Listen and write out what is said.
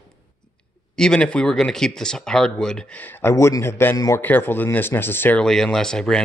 Even if we were going to keep this hardwood, I wouldn't have been more careful than this necessarily unless I ran